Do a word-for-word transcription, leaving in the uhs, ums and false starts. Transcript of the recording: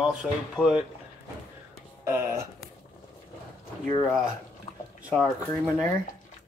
Also put uh, your uh, sour cream in there.